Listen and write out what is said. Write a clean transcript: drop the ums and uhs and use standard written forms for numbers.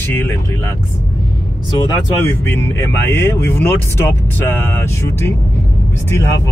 Chill and relax. So that's why we've been MIA. We've not stopped shooting. We still have